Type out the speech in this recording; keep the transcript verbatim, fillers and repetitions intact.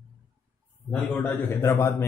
नलगोंडा जो हैदराबाद में।